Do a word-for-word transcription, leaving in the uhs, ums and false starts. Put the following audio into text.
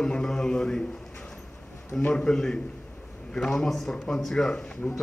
మండలంలోని కుమ్మరిపల్లి గ్రామ సర్పంచ్గా నూతన.